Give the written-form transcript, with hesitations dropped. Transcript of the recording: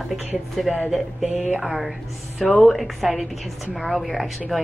The kids to bed. They are so excited because tomorrow we are actually going